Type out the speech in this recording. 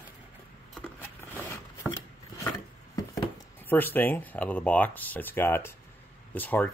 First thing out of the box, it's got this hard